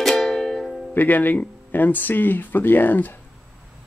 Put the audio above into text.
Big ending and C for the end.